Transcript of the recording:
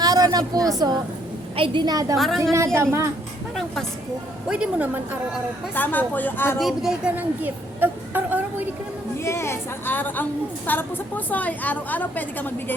Araw ng puso ay Parang ano yan dinadama. eh, parang Pasko. Pwede mo naman araw-araw Pasko. Tama po yung araw. Magbibigay ka ng gift. Eh, araw-araw pwede ka naman magbigay. Yes, ang araw, ang para po sa puso ay araw-araw pwede ka magbigay.